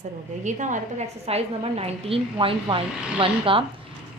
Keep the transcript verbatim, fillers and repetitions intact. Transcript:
हो गया। ये था हमारे पास exercise number nineteen point one one का।